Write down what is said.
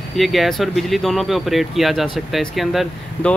ये गैस और बिजली दोनों पे ऑपरेट किया जा सकता है। इसके अंदर दो